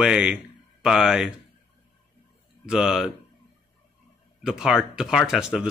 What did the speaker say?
Way by the par test of the